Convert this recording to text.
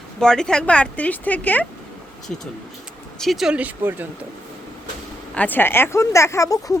Body থাকবে 38 থেকে 46। 46 পর্যন্ত। আচ্ছা, এখন দেখাবো খুব।